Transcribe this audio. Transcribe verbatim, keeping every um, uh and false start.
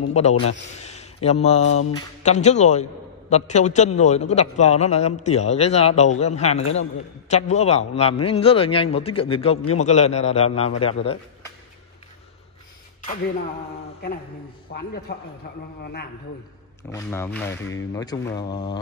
Bắt đầu là em uh, căn trước rồi, đặt theo chân rồi, nó cứ đặt vào nó là em tỉa cái ra đầu, cái em hàn cái nó chắt vữa vào, làm rất là nhanh mà tiết kiệm tiền công. Nhưng mà cái nền này là làm là đẹp rồi đấy. Tại vì là cái này mình khoán cho thợ, thợ nó làm thôi. Còn làm này thì nói chung là.